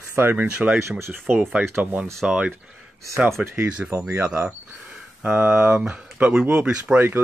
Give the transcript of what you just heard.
Foam insulation, which is foil faced on one side, self-adhesive on the other. But we will be spray